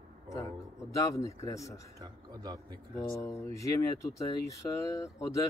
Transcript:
Tak, o dawnych kresach. Tak, o dawnych kresach. Bo ziemie tutejsze odeszły.